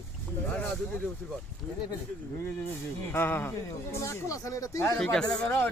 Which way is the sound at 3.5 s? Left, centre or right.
Left.